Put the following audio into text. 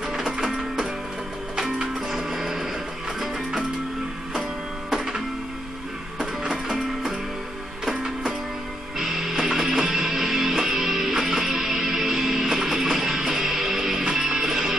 (no speech)